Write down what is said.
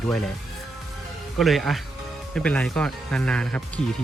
ด้วยแหละ ก็เลยอ่ะไม่เป็นไรก็นานๆนะครับ ขี่ที